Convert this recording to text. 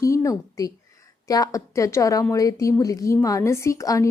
नव्हते. त्या अत्याचारामुळे ती मुलगी मानसिक आणि.